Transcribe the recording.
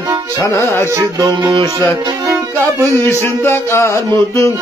Çanakçı dolmuşlar. Kapısında armudun.